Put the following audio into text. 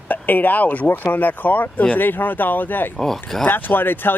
8 hours working on that car, it was an $800 a day. Oh, God. That's why they tell